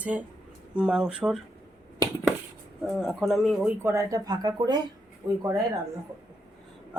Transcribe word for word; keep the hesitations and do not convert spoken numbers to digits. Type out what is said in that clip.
মাংসর এখন আমি ওই কড়াইটা ফাঁকা করে ওই কড়াই রান্না করব।